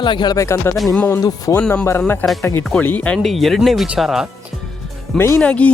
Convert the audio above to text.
ಆಗಿ ಹೇಳಬೇಕಂತಂದರೆ ನಿಮ್ಮ ಒಂದು ಫೋನ್ ನಂಬರನ್ನು ಕರೆಕ್ಟಾಗಿ ಇಟ್ಕೊಳ್ಳಿ. ಆ್ಯಂಡ್ ಎರಡನೇ ವಿಚಾರ, ಮೇಯ್ನಾಗಿ.